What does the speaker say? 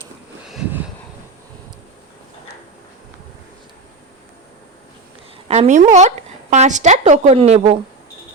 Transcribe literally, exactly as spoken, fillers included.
আমি মোট পাঁচটা টোকন নেব।